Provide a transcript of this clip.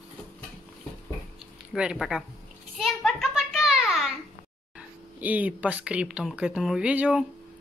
Говори пока. Всем пока-пока! И по скриптум к этому видео.